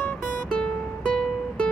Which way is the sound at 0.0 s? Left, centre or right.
Left.